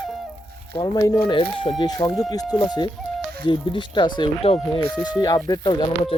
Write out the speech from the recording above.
কলমা ইউনিয়নের যে সংযোগ স্থল আছে, যে ব্রিজটা আছে ওইটাও ভেঙে গেছে, সেই আপডেটটাও জানানোর।